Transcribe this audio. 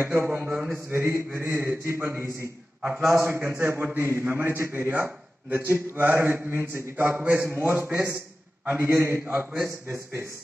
Microprogram is very, very cheap and easy. At last we can say about the memory chip area. The chip where it means it occupies more space and here it occupies less space.